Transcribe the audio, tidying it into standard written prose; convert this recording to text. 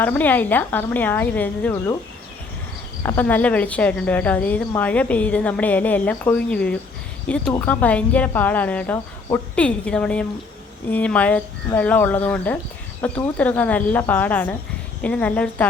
6 മണിയായില്ല, 6 മണിയായി വരുന്നതേ ഉള്ളൂ. അപ്പം നല്ല വെളിച്ചമായിട്ടുണ്ട് കേട്ടോ. അതായത് മഴ പെയ്ത് നമ്മുടെ ഇലയെല്ലാം കൊഴിഞ്ഞു വീഴും. ഇത് തൂക്കാൻ ഭയങ്കര പാടാണ് കേട്ടോ. ഒട്ടിയിരിക്കും നമ്മുടെ ഈ മഴ വെള്ളം ഉള്ളതുകൊണ്ട്. അപ്പോൾ തൂത്തെടുക്കാൻ നല്ല പാടാണ്. പിന്നെ നല്ലൊരു.